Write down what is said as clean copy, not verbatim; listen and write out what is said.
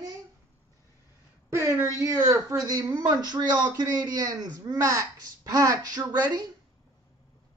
Banner year for the Montreal Canadiens, Max Pacioretty.